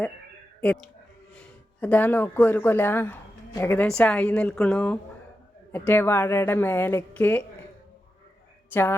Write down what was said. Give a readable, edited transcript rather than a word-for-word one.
അതാ നോക്കൂ, ഒരു കൊല ഏകദേശം ആയി നിൽക്കണു. മറ്റേ വാഴയുടെ മേലേക്ക്.